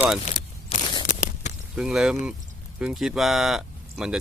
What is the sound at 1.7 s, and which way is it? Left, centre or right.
Speech, centre.